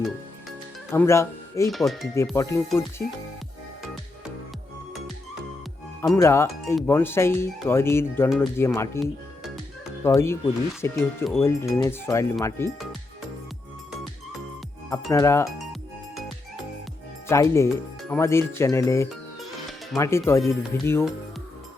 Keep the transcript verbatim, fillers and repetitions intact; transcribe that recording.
আমরা এই পটটিতে পটিং করছি। আমরা এই বনসাই তৈরির জন্য যে মাটি তৈরি করি, সেটি হচ্ছে well drainage soil মাটি। আপনারা চাইলে আমাদের চ্যানেলে মাটি তৈরির ভিডিও।